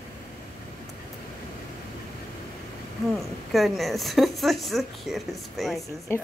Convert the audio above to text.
Oh, goodness, this is the cutest faces. If